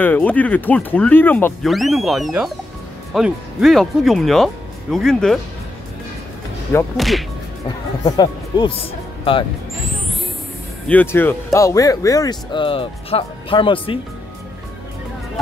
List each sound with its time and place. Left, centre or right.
0.0 s speech: centre
7.0 s speech: centre
8.0 s speech: centre
10.9 s speech: centre